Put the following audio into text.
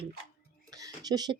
সর্ষের।